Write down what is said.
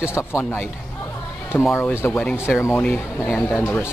Just a fun night. Tomorrow is the wedding ceremony and then the reception.